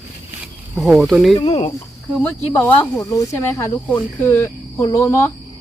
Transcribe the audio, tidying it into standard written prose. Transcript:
โอ้โห ตัวนี้ คือเมื่อกี้บอกว่าโหดโลใช่ไหมคะทุกคนคือโหดโลเนาะ